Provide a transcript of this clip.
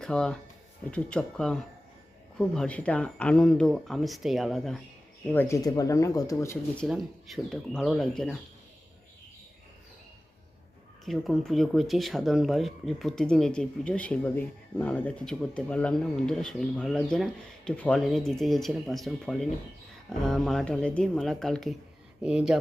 খাওয়া, একটু চপ খাওয়া খুব ভালো, সেটা আনন্দ আমেজটাই আলাদা। এবার যেতে পারলাম না, গত বছর গেছিলাম, শরীরটা খুব ভালো লাগছে না। কীরকম পুজো করেছি সাধারণভাবে, প্রতিদিনের যে পুজো সেইভাবে আলাদা কিছু করতে পারলাম না বন্ধুরা, শরীর ভালো লাগছে না। একটু ফল এনে দিতে গেছিলাম, 5 রকম ফল এনে মালা টালা দিয়ে, মালা কালকে যা।